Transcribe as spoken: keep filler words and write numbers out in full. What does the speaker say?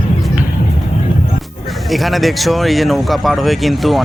এখানে দেখছো এই যে নৌকা পার হয়ে কিন্তু।